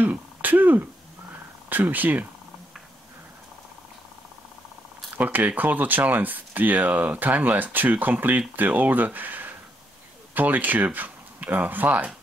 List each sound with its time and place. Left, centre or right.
0.0 s throat clearing: right
1.7 s speech: right
5.1 s speech: right